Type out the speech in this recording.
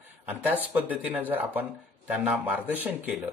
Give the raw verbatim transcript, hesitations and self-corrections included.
आणि त्याच पद्धतीनं जर आपण त्यांना मार्गदर्शन केलं.